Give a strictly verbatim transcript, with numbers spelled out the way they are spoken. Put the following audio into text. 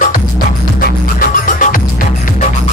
(no speech)